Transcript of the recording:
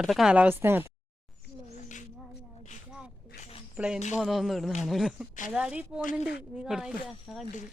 അടുത്ത കാലാവസ്ഥ പ്ലെയിൻ പോകുന്നതൊന്നും ഇടുന്ന കാണൂല. അതാടി പോകുന്നുണ്ട്, നീ കാണാ കണ്ടില്ല.